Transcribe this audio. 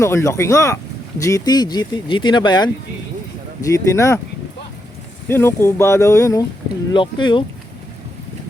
Ang laki nga. GT, GT, GT na ba yan? GT na. Yun oh, kuba daw yun oh. Ang laki oh.